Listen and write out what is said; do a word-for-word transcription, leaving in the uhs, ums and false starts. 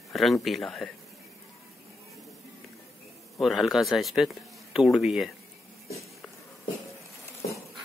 रंग पीला है और हल्का सा इस पर तूड़ भी है।